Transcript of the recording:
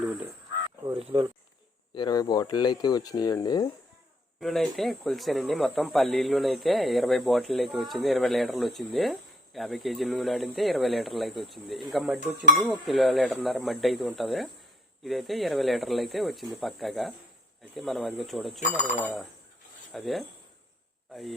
నూనె original 20 bottle అయితే వచ్చినాయండి. నూనె అయితే కొలిసానండి. మొత్తం పల్లీల నూనె అయితే 20 బాటిల్ అయితే వచ్చింది, 20 లీటర్లు వచ్చింది. 50 కేజీల నూనె ఆడితే 20 లీటర్లు అయితే వచ్చింది. ఇంకా మడ్డి వచ్చింది, 1 కిలో లీటర్న్నర మడ్డి అయితే ఉంటుంది. ఇదైతే 20 లీటర్లు అయితే వచ్చింది పక్కాగా. అయితే మనం అదిగో చూడొచ్చు. మనం అదే.